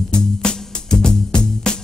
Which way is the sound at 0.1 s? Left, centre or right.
Left.